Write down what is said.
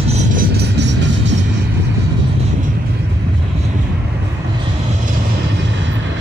(no speech)